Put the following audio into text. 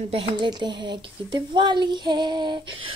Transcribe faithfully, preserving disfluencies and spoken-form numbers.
पहन लेते हैं क्योंकि दिवाली है।